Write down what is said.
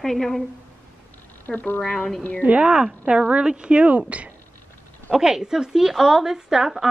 I know. Her brown ears. Yeah, they're really cute. Okay, so see all this stuff?